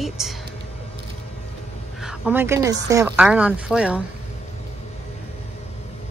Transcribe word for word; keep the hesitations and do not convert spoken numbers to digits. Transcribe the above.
Oh my goodness, they have iron-on foil.